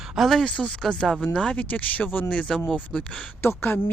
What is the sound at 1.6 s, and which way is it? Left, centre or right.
Speech, left.